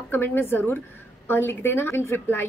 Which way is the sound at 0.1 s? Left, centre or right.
Left.